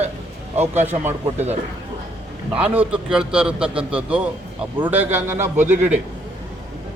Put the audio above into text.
ಅವಕಾಶ ಮಾಡಿಕೊಟ್ಟಿದ್ದಾರೆ. ನಾನು ಇವತ್ತು ಕೇಳ್ತಾ ಇರತಕ್ಕಂಥದ್ದು, ಆ ಬುರುಡೆ ಗ್ಯಾಂಗನ್ನು ಬದಿಗಿಡಿ.